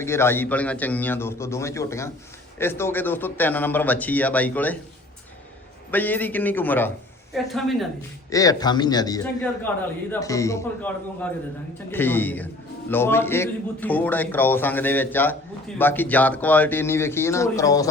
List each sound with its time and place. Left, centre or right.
0.0 s a man's voice: centre
5.9 s a man's voice: centre
8.3 s a man's voice: centre